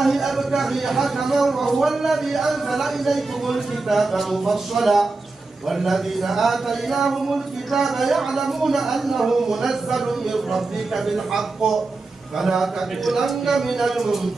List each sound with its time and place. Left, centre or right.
0.0 s speech: centre